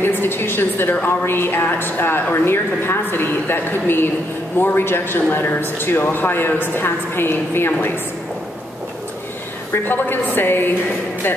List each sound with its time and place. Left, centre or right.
0.0 s a woman's voice: left
9.8 s speech: left